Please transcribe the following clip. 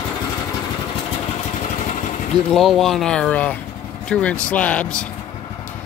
Getting low on our 2-inch slabs.